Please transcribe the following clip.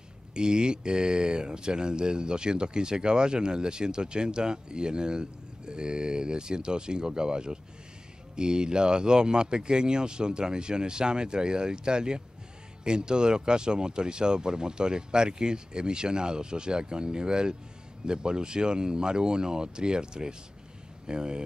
Y o sea, en el del 215 caballos, en el de 180 y en el de 105 caballos. Y los dos más pequeños son transmisiones SAME traídas de Italia, en todos los casos motorizados por motores Perkins emisionados, o sea, con nivel de polución Mar 1 o Trier 3.